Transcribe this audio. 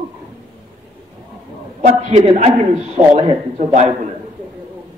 Pathen in ahin sol ahi ti chu Bible in.